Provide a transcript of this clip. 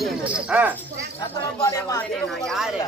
நான் யாரு?